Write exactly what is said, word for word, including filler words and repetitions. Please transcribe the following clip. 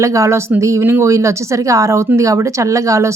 గాలి వస్తుంది. ఈవినింగ్ వీళ్ళు వచ్చేసరికి ఆరు అవుతుంది కాబట్టి చల్ల గాలి.